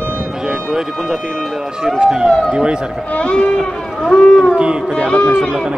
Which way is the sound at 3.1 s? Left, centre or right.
Left.